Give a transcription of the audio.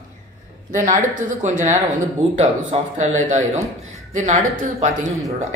தென் அடுத்தது கொஞ்ச நேரம் வந்து பூட் ஆகும், சாஃப்ட்வேரில் இதாயிரும். தென் அடுத்தது பார்த்தீங்கன்னா உங்களோட